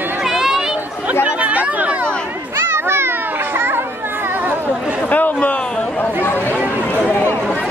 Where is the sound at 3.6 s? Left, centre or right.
Right.